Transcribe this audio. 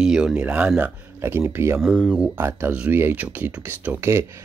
Hiyo ni laana, lakini pia Mungu atazuia hicho kitu kisitokee.